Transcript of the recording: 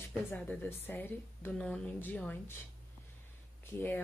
Pesada da série, do nono em diante, que é